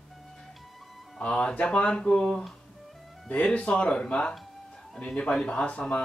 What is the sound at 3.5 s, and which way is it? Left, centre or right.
Speech, left.